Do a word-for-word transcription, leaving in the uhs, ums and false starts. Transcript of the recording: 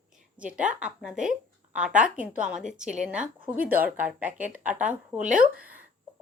যেটা আপনাদের আটা কিন্তু আমাদের চেলে না খুবই দরকার, প্যাকেট আটা হলেও।